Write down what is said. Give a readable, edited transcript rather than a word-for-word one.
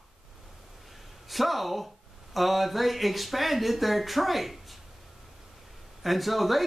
So they expanded their trades. And so they